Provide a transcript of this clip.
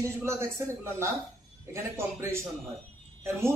জিনিসগুলো দেখছেন এগুলো নার্ভ, এখানে কম্প্রেশন হয়। এর মূল।